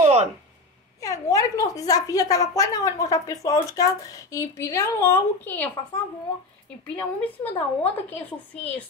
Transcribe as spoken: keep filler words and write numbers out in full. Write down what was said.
E agora que nosso desafio já tava quase na hora de mostrar pro pessoal de casa. Empilha logo, Quinha, faz favor. Empilha uma em cima da outra, Quinha surfista.